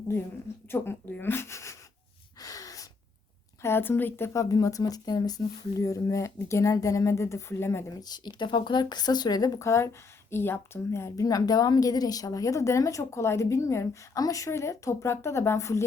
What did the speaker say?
Mutluyum. Çok mutluyum. Hayatımda ilk defa bir matematik denemesini fulluyorum ve bir genel denemede de fullemedim hiç. İlk defa bu kadar kısa sürede bu kadar iyi yaptım. Yani bilmiyorum, devamı gelir inşallah. Ya da deneme çok kolaydı, bilmiyorum. Ama şöyle, toprakta da ben full.